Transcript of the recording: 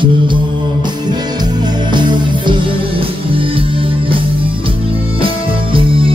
Vaken.